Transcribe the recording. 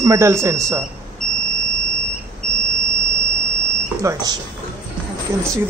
Metal sensor. Right, you can see.